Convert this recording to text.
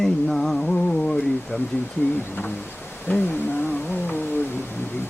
Ей, на горі там дзвінкий дзвіночок, ей, на горі там дзвінкий.